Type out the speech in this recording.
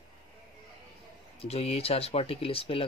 जो ये charge particle इस पे लगा।